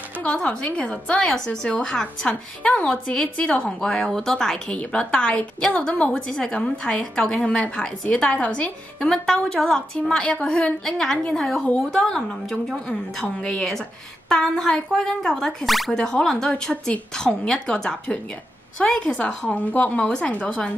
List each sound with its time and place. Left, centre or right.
0.2 s a woman's voice: left
3.8 s a woman's voice: centre
4.7 s a woman's voice: centre
9.1 s a woman's voice: centre
15.9 s a woman's voice: centre